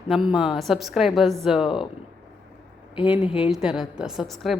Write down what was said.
ನಮ್ಮ ಸಬ್ಸ್ಕ್ರೈಬರ್ಸ್ ಏನು ಹೇಳ್ತಾರಂತ ಸಬ್ಸ್ಕ್ರೈಬ್.